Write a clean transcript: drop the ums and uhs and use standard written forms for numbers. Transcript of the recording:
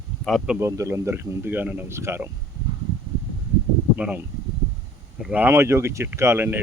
ఆత్మబంధువులందరికీ ముందుగానే నమస్కారం. మనం రామజోగి చిట్కాలనే.